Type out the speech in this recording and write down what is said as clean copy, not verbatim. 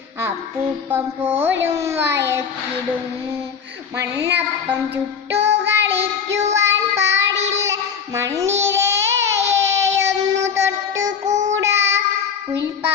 അപ്പൂപ്പൻ പോലും വഴക്കിടുന്നു. മണ്ണപ്പം ചുട്ടു കളിക്കുവാൻ പാടില്ല, മണ്ണിരയെയൊന്നു തൊട്ടുകൂടാ.